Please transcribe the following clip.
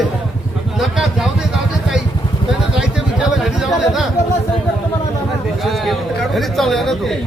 नका, जाऊ दे, जाऊ दे ताई, त्यांना जायचं विचारलं, घरी जाऊ दे ना. घरीच चालू आहे ना तो.